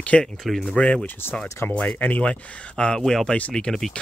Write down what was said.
Kit, including the rear, which has started to come away anyway. We are basically going to be